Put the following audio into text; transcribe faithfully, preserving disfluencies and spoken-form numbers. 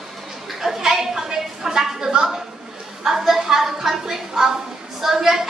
Okay, come back, come back to the book. After have a conflict of Soviet.